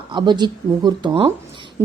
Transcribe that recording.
அபிஜித் முகூர்த்தம்.